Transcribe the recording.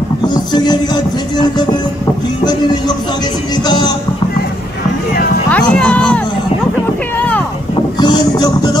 윤석열이가 퇴진한다면 김건희는 용서하겠습니까? 아니요! 용서 못해요! 큰 정도는.